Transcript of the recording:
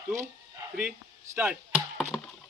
2, 3, start.